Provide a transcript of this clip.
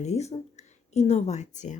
Інновація.